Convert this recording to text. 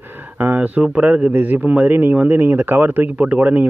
சூப்பராக இருக்குது இந்த ஜிப்பு மாதிரி. நீங்கள் வந்து இந்த கவர் தூக்கி போட்டு கூட நீங்கள்.